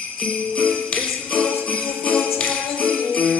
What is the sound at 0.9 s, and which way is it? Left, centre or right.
Jingle bell, left.